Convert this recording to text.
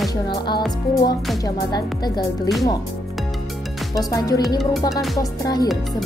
Nasional Alas Purwo, Kecamatan Tegaldlimo. Pos Pancur ini merupakan pos terakhir.